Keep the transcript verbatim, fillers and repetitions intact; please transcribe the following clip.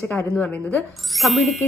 കാര്യം എന്ന് പറയുന്നത് കമ്മ്യൂണിക്കേഷൻ.